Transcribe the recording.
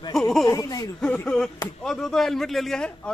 नहीं रुके। और दो दो हेलमेट ले लिया है। और।